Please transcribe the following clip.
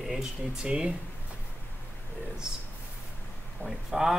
HDT is 0.5.